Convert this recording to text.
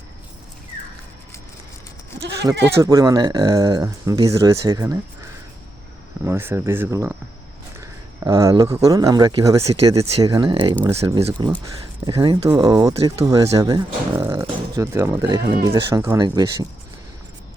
আসলে প্রচুর পরিমাণে বীজ রয়েছে এখানে মরিচের বীজগুলো। লক্ষ্য করুন আমরা কিভাবে ছিটিয়ে দিচ্ছি এখানে এই মরিচের বীজগুলো। এখানে কিন্তু অতিরিক্ত হয়ে যাবে, যদিও আমাদের এখানে বীজের সংখ্যা অনেক বেশি।